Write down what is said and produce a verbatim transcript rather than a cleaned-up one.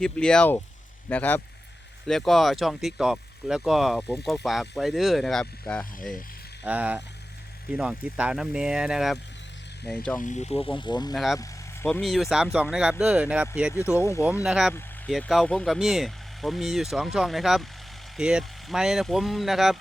ลิปเรียวนะครับ แล้วก็ช่อง TikTok แล้วก็ผมก็ฝากไว้เด้อนะครับก็ให้อ่า พี่น้องติดตามน้ำแน่นะครับ ในช่อง YouTube ของผมนะครับ ผมมีอยู่สามช่องนะครับเด้อนะครับเพจ YouTube ของผมนะครับเพจเก่าผมก็มี ผมมีอยู่สองช่องนะครับ เพจใหม่นะผมนะครับ